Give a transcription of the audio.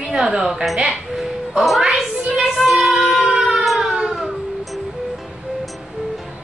の動画でお会いしましょう。